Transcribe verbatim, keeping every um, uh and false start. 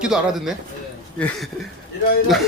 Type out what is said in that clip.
기도 알아듣네. 예.